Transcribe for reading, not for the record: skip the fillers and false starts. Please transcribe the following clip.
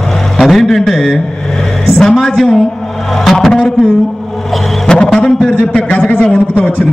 అదేంటంటే సమాజం అప్పటి వరకు ఒక పదం పేరు చెప్తే గజగజ వణుకుతూ వచ్చింది.